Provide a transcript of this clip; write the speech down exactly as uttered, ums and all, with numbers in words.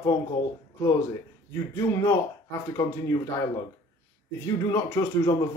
phone call, close it. You do not have to continue the dialogue. If you do not trust who's on the